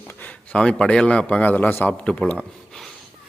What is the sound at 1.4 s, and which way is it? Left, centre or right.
Speech, left.